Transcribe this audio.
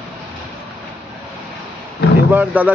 এবার দাদা।